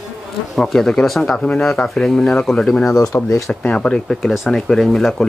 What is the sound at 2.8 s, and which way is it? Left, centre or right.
Speech, left.